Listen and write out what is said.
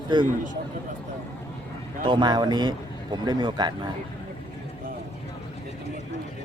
ซึ่ง โตมาวันนี้ผมได้มีโอกาสมา